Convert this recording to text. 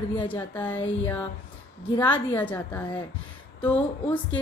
दिया जाता है या गिरा दिया जाता है, तो उस।